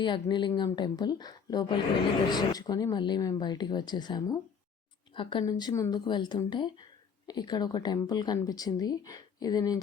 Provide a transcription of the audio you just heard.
అగ్నిలింగం temple లోపలికి వెళ్ళి దర్శించుకొని మళ్ళీ మేము బయటికి వచ్చేసాము. అక్కడ నుంచి ముందుకు వెళ్తుంటే ఇక్కడ ఒక టెంపుల్ కనిపించింది. ఇది నేను.